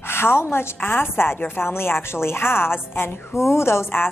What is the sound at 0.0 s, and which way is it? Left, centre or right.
A woman's voice, left.